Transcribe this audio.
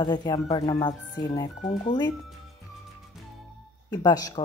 Dhe janë bërë në madhësinë e kungullit. I bashkoj.